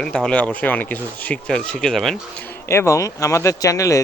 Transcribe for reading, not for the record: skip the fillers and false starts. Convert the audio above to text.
তাহলে অবশ্যই অনেক কিছু শিখে যাবেন। এবং আমাদের চ্যানেলে